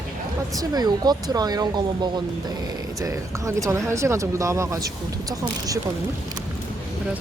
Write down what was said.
아침에 요거트랑 이런 거만 먹었는데 이제 가기 전에 1시간 정도 남아가지고 도착하면 2시거든요. 그래서.